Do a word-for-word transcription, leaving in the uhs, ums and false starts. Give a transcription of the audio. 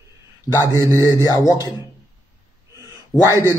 That they, they, they are working. Why they